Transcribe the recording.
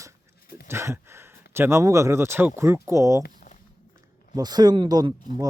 제 나무가 그래도 최고 굵고 뭐 수영도 뭐.